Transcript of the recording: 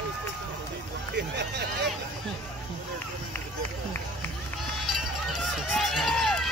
16.